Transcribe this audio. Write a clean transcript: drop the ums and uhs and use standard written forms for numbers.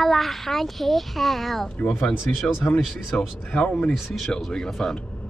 I want to find seashells. You want to find seashells? How many seashells? How many seashells are you going to find?